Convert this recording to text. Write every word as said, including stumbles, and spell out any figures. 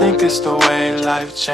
Think it's the way life changes.